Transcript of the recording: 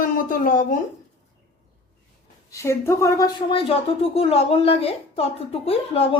মতো লবণ। সেদ্ধ করবার সময় যতটুকু লবণ লাগে ততটুকুই লবণ।